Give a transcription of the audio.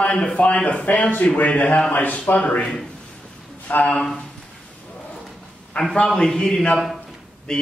Trying to find a fancy way to have my sputtering, I'm probably heating up the